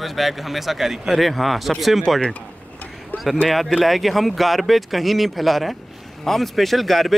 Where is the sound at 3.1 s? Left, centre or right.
Left.